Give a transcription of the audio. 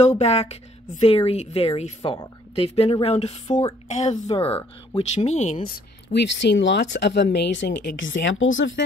Go back very, very far. They've been around forever, which means we've seen lots of amazing examples of them.